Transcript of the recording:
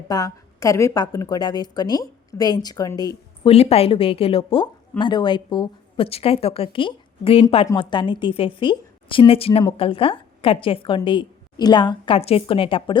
కరివేపాకును కూడా వేసుకొని వేయించుకోండి. ఉల్లిపాయలు వేగేలోపు మరోవైపు పుచ్చకాయ తొక్కకి గ్రీన్ పార్ట్ మొత్తాన్ని తీసేసి చిన్న చిన్న ముక్కలుగా కట్ చేసుకోండి. ఇలా కట్ చేసుకునేటప్పుడు.